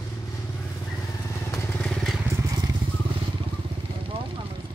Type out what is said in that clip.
14 mà.